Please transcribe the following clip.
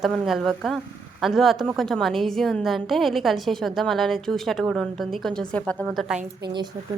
అత్తమ్మని కలవక. అందులో అత్తమ్మ కొంచెం అనీజీ ఉందంటే వెళ్ళి కలిసేసి వద్దాం, అలానే చూసినట్టు కూడా ఉంటుంది, కొంచెం సేపు అత్తమ్మతో టైం స్పెండ్ చేసినట్టు.